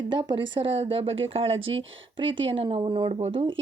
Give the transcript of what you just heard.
ಪರಿಸರದ ಬಗ್ಗೆ ಕಾಳಜಿ ಪ್ರೀತಿಯನ್ನು ನಾವು ನೋಡಬಹುದು.